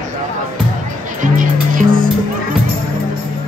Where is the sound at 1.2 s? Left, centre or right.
Right.